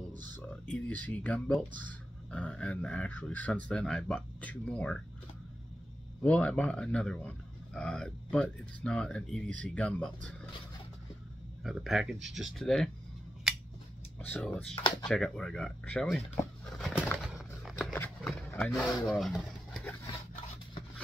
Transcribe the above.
EDC gun belts, and actually since then I bought two more. Well, I bought another one, but it's not an EDC gun belt. Got the package just today, so let's check out what I got, shall we? I know.